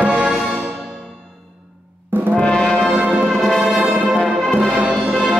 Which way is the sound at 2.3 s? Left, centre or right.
Centre.